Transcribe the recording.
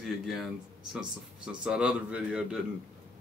Again, since that other video didn't.